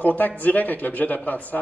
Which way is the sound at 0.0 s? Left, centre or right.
Left.